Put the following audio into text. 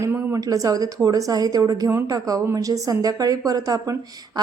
आणि मग म्हटलं जाऊ दे, थोडंच आहे तेवढं घेऊन टाकावं, म्हणजे संध्याकाळी परत आपण.